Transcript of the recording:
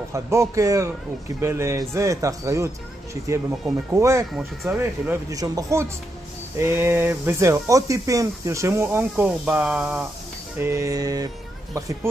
ארוחת בוקר, הוא קיבל את האחריות שהיא תהיה במקום מקורה, כמו שצריך, היא לא אוהבת לישון בחוץ. וזהו, עוד טיפים, תרשמו אונקור בחיפוש.